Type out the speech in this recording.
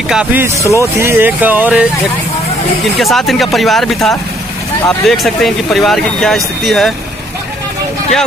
काफ़ी स्लो थी। एक और एक इनके साथ इनका परिवार भी था। आप देख सकते हैं इनके परिवार की क्या स्थिति है। क्या।